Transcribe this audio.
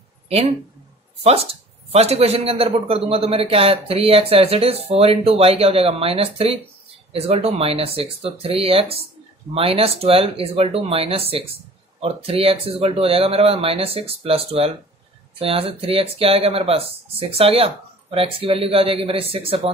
In first equation के अंदर put कर दूंगा तो मेरे क्या है 3x as it is, 4 into y क्या हो जाएगा -3 is equal to -6, तो 3x minus 12 is equal to -6 और 3x is equal to हो जाएगा मेरे पास -6 प्लस 12। तो यहाँ से 3x क्या आएगा मेरे पास 6 आ गया और x की वैल्यू क्या हो जाएगी मेरे 6 अपॉन।